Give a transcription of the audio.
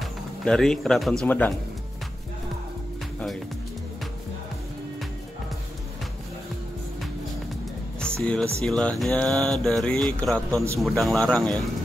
Dari Keraton Sumedang. Oke. Silsilahnya dari Keraton Sumedang Larang ya.